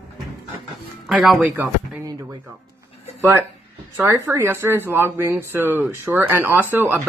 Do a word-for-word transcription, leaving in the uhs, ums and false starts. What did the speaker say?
I gotta wake up. I need to wake up. But sorry for yesterday's vlog being so short, and also about.